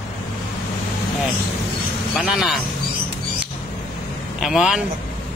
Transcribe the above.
Banana. Emon.